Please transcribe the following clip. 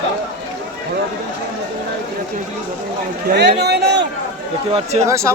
দেখতে পাচ্ছেন।